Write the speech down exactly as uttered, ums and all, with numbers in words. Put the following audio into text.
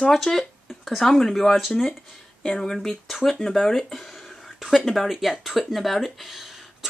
Watch it, because I'm going to be watching it, and I'm going to be twitting about it. Twitting about it, yeah, twitting about it.